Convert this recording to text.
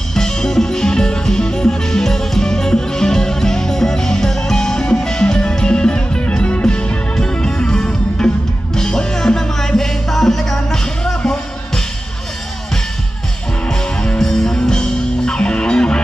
ผลงานใหม่ๆเพลงใต้แล้วกันนะครับผม